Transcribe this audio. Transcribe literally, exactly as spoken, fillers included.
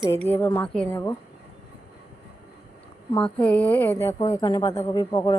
এই দিয়ে এবার মাখিয়ে নেব। মাখিয়ে দেখো এখানে বাঁধাকপির পকোড়া।